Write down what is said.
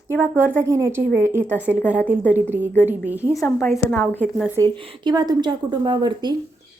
किंवा कर्ज घेण्याची वेळ येत असेल, घरातील दरिद्री गरिबी ही संपायचं नाव घेत नसेल किंवा तुमच्या कुटुंबावरती.